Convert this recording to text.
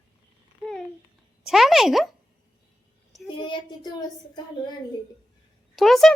छान आहे ग. तिने ती तुळस घालून आणलेली. तुळस.